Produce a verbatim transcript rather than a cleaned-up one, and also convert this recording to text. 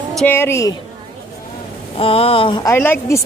Cherry. Ah, I like this.